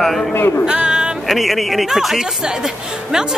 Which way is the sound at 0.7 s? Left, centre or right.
Centre.